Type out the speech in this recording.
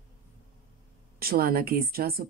Članak iz časopisa.